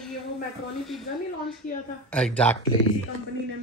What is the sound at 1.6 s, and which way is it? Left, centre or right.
Speech, left.